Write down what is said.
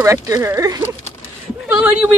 Corrected her. But what do you mean?